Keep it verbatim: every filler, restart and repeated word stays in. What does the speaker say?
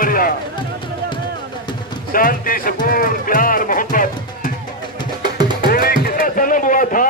बढ़िया शांति, सुकून, प्यार, मोहब्बत। होली किसका जन्म हुआ था?